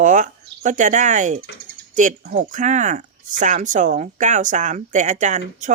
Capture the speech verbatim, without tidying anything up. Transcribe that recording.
ก็จะได้ เจ็ดหกห้าสามสองเก้าสามแต่อาจารย์ชอบ